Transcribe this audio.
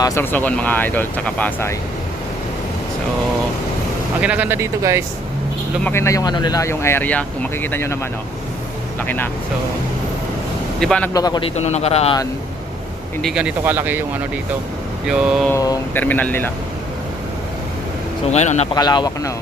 Sorsogon mga idol, tsaka Pasay. So, ang kinaganda dito guys, lumaki na yung ano nila, yung area. Kung makikita nyo naman, oh, laki na. So, di ba nag-vlog ako dito nung nakaraan, hindi ganito kalaki yung ano dito, yung terminal nila. So ngayon, oh, napakalawak na, oh.